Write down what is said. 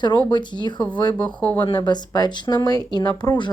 Робить їх вибухово небезпечними і напруженими.